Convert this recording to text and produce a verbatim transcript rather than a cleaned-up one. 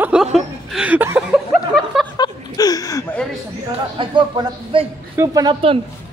Mairis sabi ko na. Ay ko panapton bay. Kung panapton.